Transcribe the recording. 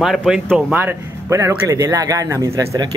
Pueden tomar, pueden hacer lo que les dé la gana mientras estén aquí.